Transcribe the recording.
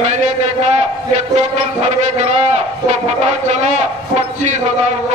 मैंने देखा कि टोटल सर्वे करा तो पता चला 25,000।